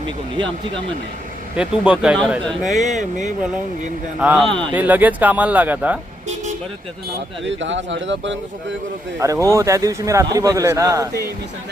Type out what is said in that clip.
मी कोण, ही आमची कामं नाही. ते तू बघ काय करायचं. नाही, मी बोलावून घेईन त्यांना. हा, ते लगेच कामाला लागत हा. बरं, त्याचं नाव काय? रात्री 10, 10:30 पर्यंत सोपे करत होते. अरे हो, त्या दिवशी मी रात्री बघले ना.